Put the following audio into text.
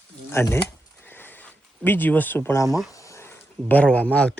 અને બીજી વસ્તુ પણ આમાં ભરવામાં આવતી.